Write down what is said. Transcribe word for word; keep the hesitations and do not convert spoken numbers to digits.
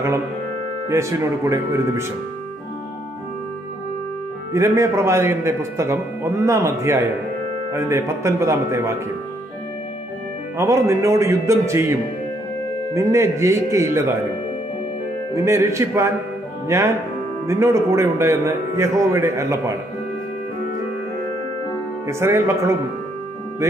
കാഹളം യേശുവിനോട് കൂടെ ഒരു നിമിഷം. യിരെമ്യാ പ്രവാചകന്റെ പുസ്തകം ഒന്നാം അധ്യായം അതിന്റെ പത്തൊൻപതാമത്തെ വാക്യം. അവർ നിന്നോട് യുദ്ധം ചെയ്യും, നിന്നെ ജയിക്കയില്ലതാനും. നിന്നെ രക്ഷിപ്പാൻ ഞാൻ നിന്നോട് കൂടെ ഉണ്ട് എന്ന് യഹോവയുടെ അരുളപ്പാട്. ഇസ്രായേൽ മക്കളും.